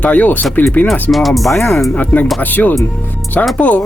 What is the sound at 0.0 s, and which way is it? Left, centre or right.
Speech, left.